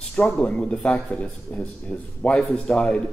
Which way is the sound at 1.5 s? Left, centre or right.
Centre.